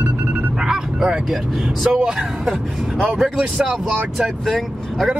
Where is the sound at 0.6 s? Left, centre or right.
Centre.